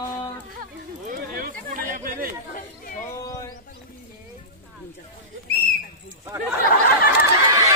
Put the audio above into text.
6।